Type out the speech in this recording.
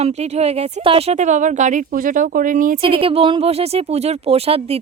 Complete হয়ে গেছে, তার সাথে বাবার গাড়ির পুজোটাও করে নিয়েছি। এদিকে বোন বসেছে পুজোর প্রসাদ দিতে।